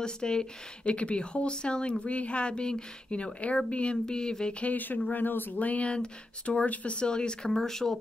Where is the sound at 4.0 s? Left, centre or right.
Left.